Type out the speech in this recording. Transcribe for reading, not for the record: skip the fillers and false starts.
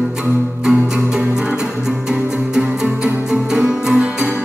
(no speech)